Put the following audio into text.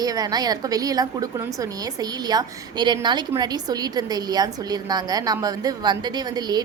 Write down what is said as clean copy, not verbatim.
வேணாம், எல்லாருக்கும் வெளியெல்லாம் கொடுக்கணும்னு சொன்னியே, செய்யலையா? நீ 2 நாளைக்கு முன்னாடி சொல்லிட்டு இருந்த இல்லையான்னு சொல்லியிருந்தாங்க. நம்ம வந்து வந்ததே வந்து லேட்.